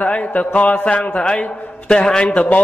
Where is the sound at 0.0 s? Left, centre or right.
Left.